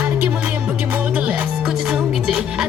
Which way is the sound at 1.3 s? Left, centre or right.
Right.